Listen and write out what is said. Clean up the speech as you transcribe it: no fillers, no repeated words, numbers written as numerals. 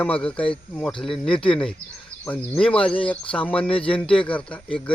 मागं काही मोठले नेते नाहीत, पण मी माझ्या एक सामान्य जनतेकरता एक.